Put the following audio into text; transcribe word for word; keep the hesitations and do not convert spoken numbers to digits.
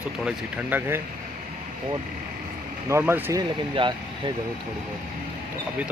तो थोड़ी सी ठंडक है और नॉर्मल सी है, लेकिन है ज़रूर थोड़ी बहुत। तो अभी तो।